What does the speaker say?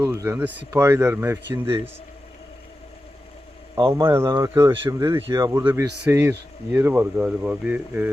Yol üzerinde Sipahiler mevkindeyiz. Almanya'dan arkadaşım dedi ki ya burada bir seyir yeri var galiba. Bir